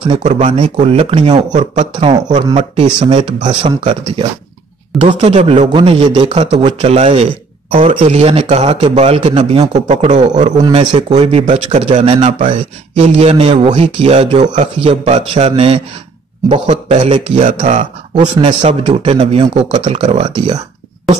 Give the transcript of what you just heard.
ने कुर्बानी को लकड़ियों और पत्थरों और मट्टी समेत भस्म कर दिया। दोस्तों, जब लोगों ने ये देखा तो वो चलाए और एलिय्याह ने कहा कि बाल के नबियों को पकड़ो और उनमें से कोई भी बचकर जाने ना पाए। एलिय्याह ने वही किया जो अखियब बादशाह ने बहुत पहले किया था। उसने सब झूठे नबियों को कत्ल करवा दिया।